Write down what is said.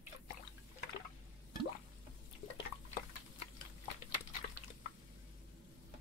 (no speech)